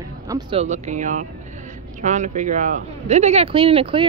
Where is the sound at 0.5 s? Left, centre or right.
Right.